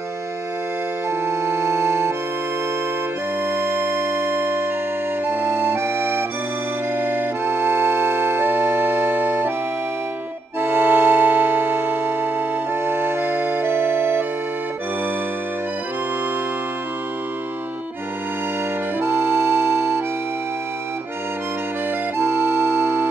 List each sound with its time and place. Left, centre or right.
1.2 s music: right
3.4 s music: right
7.0 s music: right
10.6 s music: right
18.9 s music: right
22.2 s music: right